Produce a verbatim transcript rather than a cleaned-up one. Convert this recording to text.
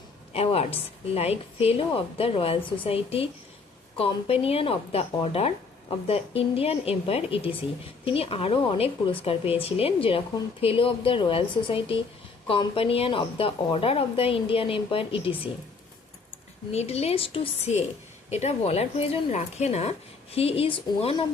Awards like Fellow of the Royal Society, Companion of the Order of the Indian Empire, et cetera. তিনি আরও অনেক পুরস্কার পেয়েছিলেন, যেরকম Fellow of the Royal Society, Companion of the Order of the Indian Empire, et cetera. Needless to say, এটা বলার প্রয়োজন রাখে না, he is one of.